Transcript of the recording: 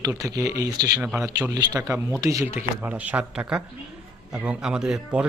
উত্তর থেকে এই স্টেশনের ভাড়া 40 টাকা, মতিঝিল থেকে ভাড়া 60 টাকা। এবং আমাদের এর পরের